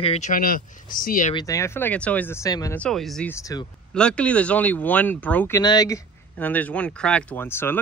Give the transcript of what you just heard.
Here trying to see everything. I feel like it's always the same, and it's always these two. Luckily, there's only one broken egg, and then there's one cracked one. So it